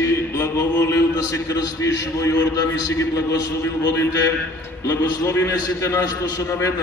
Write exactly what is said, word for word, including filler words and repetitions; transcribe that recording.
Благоволил да се крстиш во Јордан и си ги благословил водите, благослови не сите нас што со наведна.